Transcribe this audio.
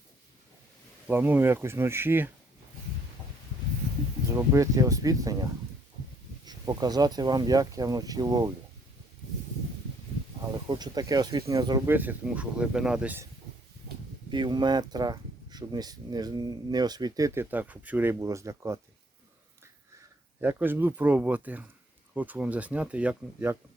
Планую якось вночі зробити освітлення, щоб показати вам, як я вночі ловлю. Але хочу таке освітлення зробити, тому що глибина десь пів метра, щоб не освітити так, щоб всю рибу розлякати. Якось буду пробувати. Хочу вам засняти, як